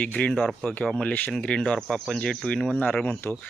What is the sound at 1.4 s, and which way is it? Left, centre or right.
Speech, centre.